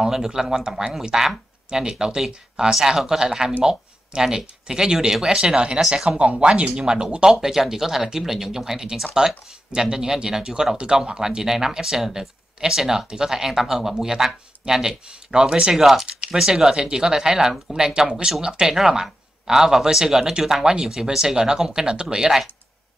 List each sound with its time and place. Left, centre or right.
0.0 s speech: centre
5.4 s speech: right
7.2 s speech: centre
16.1 s typing: right
16.3 s speech: centre